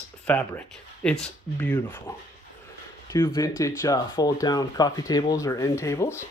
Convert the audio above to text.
Fabric. It's beautiful. Two vintage fold down coffee tables or end tables.